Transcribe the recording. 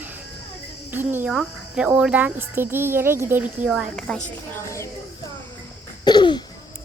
Biniyor ve oradan istediği yere gidebiliyor arkadaşlar.